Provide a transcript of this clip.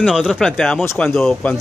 Nosotros planteamos cuando